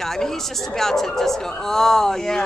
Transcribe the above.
I mean, he's just about to just go, oh, yeah.